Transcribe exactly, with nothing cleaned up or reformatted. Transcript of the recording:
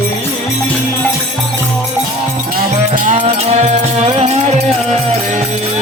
Rama Rama, Hare Hare.